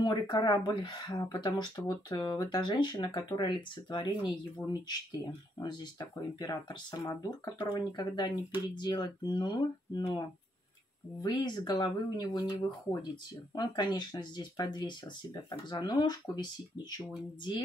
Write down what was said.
Море корабль, потому что вот та женщина, которая олицетворение его мечты. Он здесь такой император Самодур, которого никогда не переделать, но вы из головы у него не выходите. Он, конечно, здесь подвесил себя так за ножку, висит, ничего не делает.